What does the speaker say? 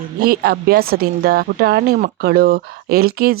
ಈ ಅಭ್ಯಾಸದಿಂದ ಪುಟಾಣಿ ಮಕ್ಕಳು LKG.